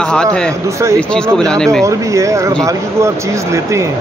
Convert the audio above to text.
हाथ है दूसरा इस चीज़ को बनाने में। और भी है, अगर बाहर की कोई आप चीज़ लेते हैं।